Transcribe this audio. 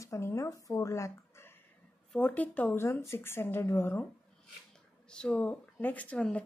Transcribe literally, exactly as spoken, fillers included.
பண்ணிங்கன்னா four lakh forty thousand six hundred வரும். So next வந்து.